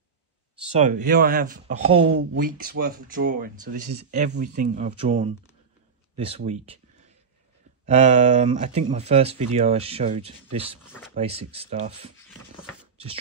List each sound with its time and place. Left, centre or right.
0.7 s speech: right
7.8 s speech: centre
12.9 s a sound: centre